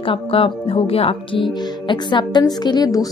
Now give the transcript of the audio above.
आपका हो गया आपकी एक्सेप्टेंस के लिए।